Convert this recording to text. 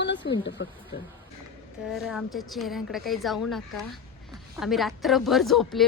2च मिनटं फक्त. तर आमच्या चेहऱ्यांकडे काही जाऊ नका, आम्ही रात्रभर झोपले.